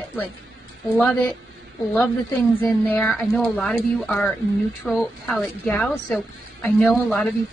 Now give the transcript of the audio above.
Like, love it. Love the things in there. I know a lot of you are neutral palette gals, so I know a lot of you